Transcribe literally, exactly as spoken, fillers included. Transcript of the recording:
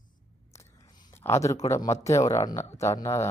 ಆದರೂ ಕೂಡ ಮತ್ತೆ ಅವರ ಅಣ್ಣ ಅಣ್ಣ.